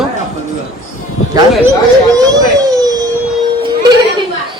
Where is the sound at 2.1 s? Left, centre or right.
Centre.